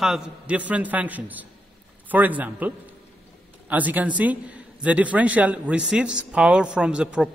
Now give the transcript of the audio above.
Have different functions. For example, as you can see, the differential receives power from the